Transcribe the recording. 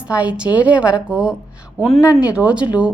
స్థాయి చేరే వరకు ఉన్నన్ని రోజులు.